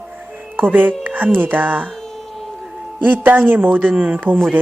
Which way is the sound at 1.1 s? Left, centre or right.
Right.